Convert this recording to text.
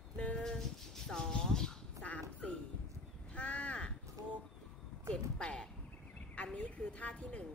1 2 3 4 5 6 7 8 อันนี้คือท่าที่ 1